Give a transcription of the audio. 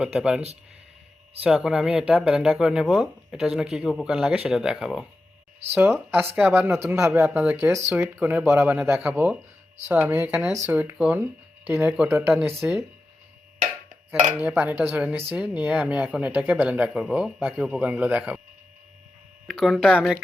করতে পারেন। সো এখন আমি এটা ব্লেন্ডার করে নেব। এটার জন্য কী কী উপকরণ লাগে সেটা দেখাবো। সো আজকে আবার নতুনভাবে আপনাদেরকে সুইট কোনের বড়া বানিয়ে দেখাবো। সো আমি এখানে সুইট কোন টিনের কোটোরটা নিছি, এখানে নিয়ে পানিটা ঝরে নিছি, নিয়ে আমি এখন এটাকে ব্লেন্ডার করব। বাকি উপকরণগুলো দেখাবো। কোনটা আমি একটু